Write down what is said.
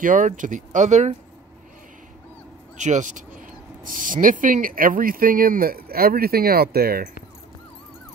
Yard to the other, just sniffing everything out there.